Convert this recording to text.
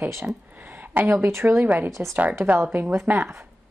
And you'll be truly ready to start developing with MAF.